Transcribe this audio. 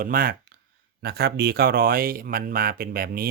วนมาก นะครับ D900 มันมาเป็นแบบนี้